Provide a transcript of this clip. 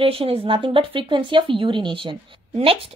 Is nothing but frequency of urination. Next,